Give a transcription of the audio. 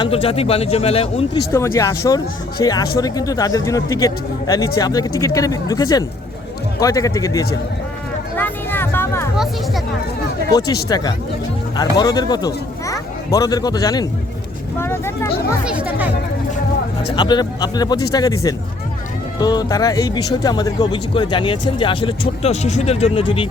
আন্তর্জাতিক বাণিজ্য মেলায় 29তম যে আসর, সেই আসরে কিন্তু তাদের জন্য টিকিট নিচ্ছে। আপনাকে টিকিট কেটে ঢুকেছেন? কয় টাকা টিকিট দিয়েছেন? জানি না বাবা। 25 টাকা। 25 টাকা। আর বড়দের কত? হ্যাঁ? বড়দের কত জানেন? বড়দের 25 টাকাই। আচ্ছা, আপনারা 25 টাকা দিয়েছেন। তো তারা এই বিষয়টা আমাদেরকে অভিযোগ করে জানিয়েছেন যে আসলে ছোট্ট শিশুদের জন্য যদি